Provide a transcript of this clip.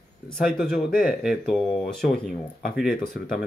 サイト上で、商品をアフィリエイトするため。